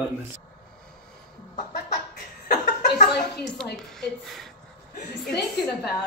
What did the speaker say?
It's like he's thinking about.